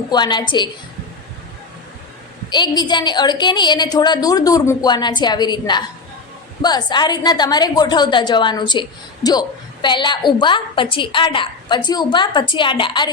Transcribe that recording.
મૂકવાના છે. એકબીજાને અડકે નહીં, એને થોડા દૂર દૂર મૂકવાના છે આવી રીતના. બસ, આ રીતના તમારે ગોઠવતા જવાનું છે. જો, પહેલાં ઊભા, પછી આડા, પછી ઊભા, પછી આડા, આ.